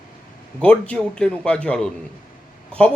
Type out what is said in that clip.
গর্জে উঠলেন উপাচরণ। খবর।